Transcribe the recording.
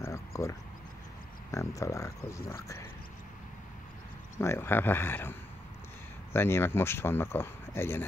Mert akkor nem találkoznak. Na jó, hát várom. Az enyémek most vannak a egyenes.